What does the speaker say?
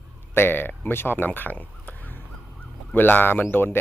แต่ไม่ชอบน้ำขัง เวลามันโดนแด